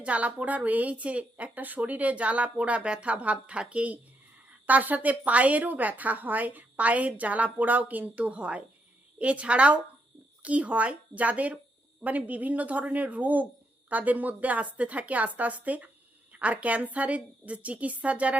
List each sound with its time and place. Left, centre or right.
0.0 s a woman's voice: right